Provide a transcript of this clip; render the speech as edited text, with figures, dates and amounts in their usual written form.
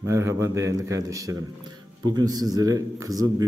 Merhaba değerli kardeşlerim. Bugün sizlere kızıl büyü